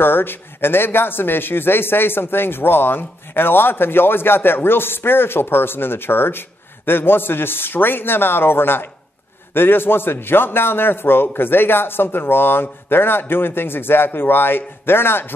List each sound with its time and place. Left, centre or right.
0.0 s speech: left